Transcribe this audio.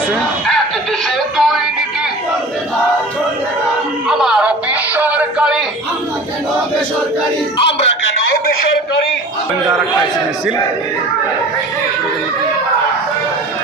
এক দেশে দুই নীতি। আমার অফিস সরকারি, আমরা কেন বেসরকারি? আর একটা মিছিল।